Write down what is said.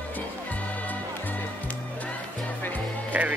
Qué.